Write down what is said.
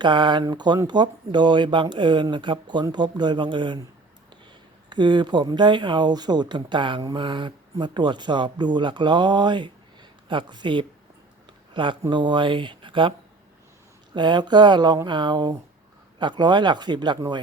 การค้นพบโดยบังเอิญนะครับ ค้นพบโดยบังเอิญ คือผมได้เอาสูตรต่างๆมาตรวจสอบดูหลักร้อย หลักสิบ หลักหน่วยนะครับ แล้วก็ลองเอา หลักร้อยหลักสิบหลักหน่วย